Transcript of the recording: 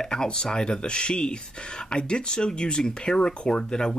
Outside of the sheath. I did so using paracord that I